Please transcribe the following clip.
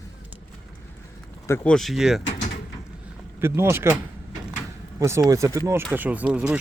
Також є підножка. Висовується підножка, щоб зручно.